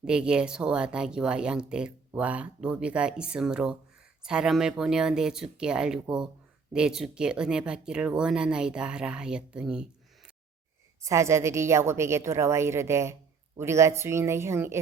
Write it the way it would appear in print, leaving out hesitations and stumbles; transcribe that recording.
내게 소와 나귀와 양떼와 노비가 있으므로 사람을 보내어 내 주께 알리고 내 주께 은혜 받기를 원하나이다 하라 하였더니 사자들이 야곱에게 돌아와 이르되 우리가 주인의 형.